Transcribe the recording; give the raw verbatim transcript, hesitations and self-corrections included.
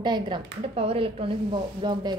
Diagram అంటే power electronic block diagram.